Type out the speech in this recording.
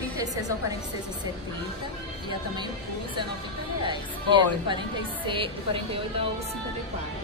36 ao 46 é 70 e a tamanho plus é R$ 90. E é do 46, do 48 ao 54.